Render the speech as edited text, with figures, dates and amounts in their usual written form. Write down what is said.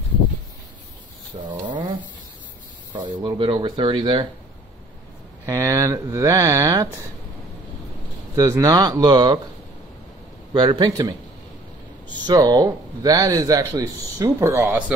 So, probably a little bit over 30 there. And that does not look red or pink to me. So that is actually super awesome.